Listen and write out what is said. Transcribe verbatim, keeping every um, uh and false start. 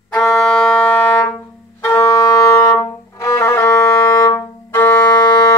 (no speech)